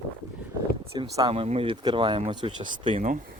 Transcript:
Цим самим ми відкриваємо цю частину.